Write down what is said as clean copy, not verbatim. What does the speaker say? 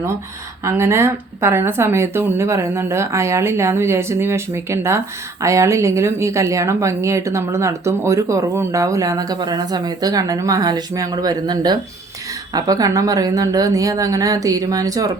അങ്ങനെ പറയുന്ന സമയത്ത് ഉണ്ണി പറയുന്നുണ്ട്, അയാളില്ലാന്ന് വിചാരിച്ച് നീ വിഷമിക്കണ്ട, അയാളില്ലെങ്കിലും ഈ കല്യാണം ഭംഗിയായിട്ട് നമ്മൾ നടത്തും, ഒരു കുറവും ഉണ്ടാവില്ല എന്നൊക്കെ പറയുന്ന സമയത്ത് കണ്ണനും മഹാലക്ഷ്മി അങ്ങോട്ട് വരുന്നുണ്ട്. അപ്പോൾ കണ്ണൻ പറയുന്നുണ്ട്, നീ അതങ്ങനെ തീരുമാനിച്ച്.